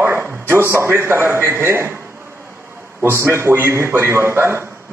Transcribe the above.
और जो सफेद कलर के थे उसमें कोई भी परिवर्तन।